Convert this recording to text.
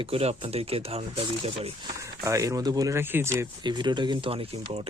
করে আপনাদেরকে ধারণাটা দিতে পারি। এর মধ্যে বলে রাখি যে এই ভিডিওটা কিন্তু অনেক ইম্পর্টেন্ট।